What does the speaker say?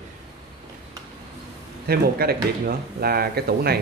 Thêm một cái đặc biệt nữa là cái tủ này.